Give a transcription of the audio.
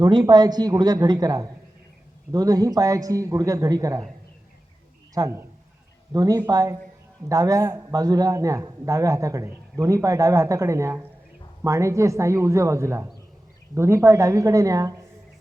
दोन्ही पायाची गुडघ्यात घडी करा. दोनही पायाची गुडघ्यात घडी करा. छान. दोन्ही पाय डाव्या बाजूला न्या, डाव्या हाताकडे. दोन्ही पाय डाव्या हाताकडे न्या. मानेचे स्नायू उजव्या बाजूला. दोन्ही पाय डावीकडे न्या.